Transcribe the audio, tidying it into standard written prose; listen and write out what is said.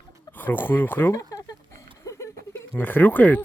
Хрю-хрю-хрю. Не хрюкають?